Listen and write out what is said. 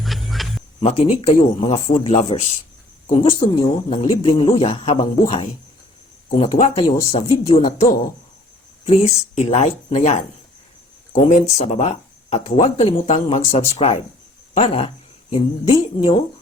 Makinig kayo, mga food lovers. Kung gusto niyo ng libreng luya habang buhay, kung natuwa kayo sa video na to, please i-like na yan. Comment sa baba at huwag kalimutang mag-subscribe para hindi nyo